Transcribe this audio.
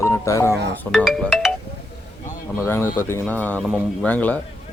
18,000 சொன்னாப்புல. நம்ம வாங்கினது பார்த்திங்கன்னா நம்ம வாங்கலை.